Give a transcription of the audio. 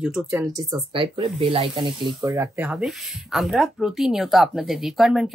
YouTube চ্যানেলটি subscribe করে bell আইকনে ক্লিক করে রাখতে হবে। আমরা প্রতিনিয়ত আপনাদের রিকোয়ারমেন্ট।